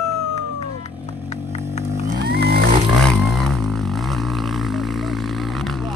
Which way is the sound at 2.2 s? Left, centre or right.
Right.